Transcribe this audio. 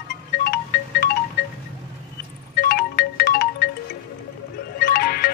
(no speech)